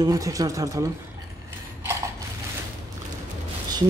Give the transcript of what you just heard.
Bunu tekrar tartalım. Şimdi